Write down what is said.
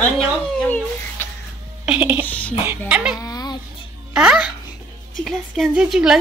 ཨ་མེ། ཨ། གཅིག་ལ་རྒྱལ་མཚན་གཅིག་ལ།